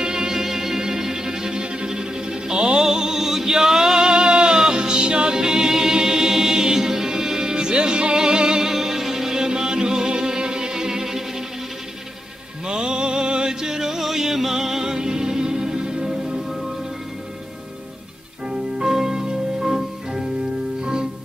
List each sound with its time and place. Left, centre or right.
0.0 s music: right
2.8 s music: right
8.7 s music: centre
12.6 s music: right
13.6 s music: centre
18.8 s music: centre